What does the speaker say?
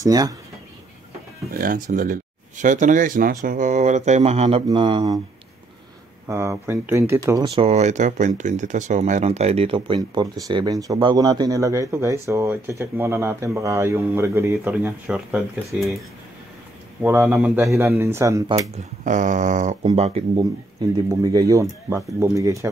Niya. Ayan, sandali. So ito na guys, no? So wala tayong mahanap na 0.22. So ito 0.22. So mayroon tayo dito 0.47. So bago natin ilagay ito guys, so i-check muna natin baka yung regulator niya shorted, kasi wala naman dahilan minsan pag kung bakit hindi bumigay yun, bakit bumigay siya.